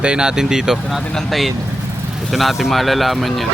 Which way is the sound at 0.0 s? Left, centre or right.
Centre.